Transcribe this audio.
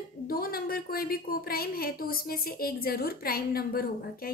दो नंबर कोई भी कोप्राइम है तो उसमें से एक ज़रूर प्राइम नंबर होगा। क्या